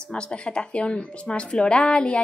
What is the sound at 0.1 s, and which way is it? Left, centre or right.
Speech, centre.